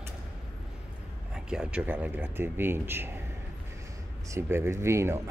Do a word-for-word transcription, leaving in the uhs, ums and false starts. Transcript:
Anche a giocare al gratta e vinci, si beve il vino.